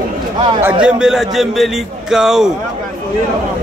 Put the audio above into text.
Ajembeli, ajembeli kao.